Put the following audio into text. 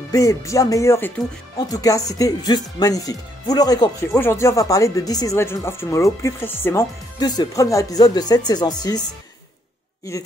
B bien meilleur et tout. En tout cas, c'était juste magnifique. Vous l'aurez compris, aujourd'hui on va parler de DC's Legends of Tomorrow, plus précisément de ce premier épisode de cette saison 6. Il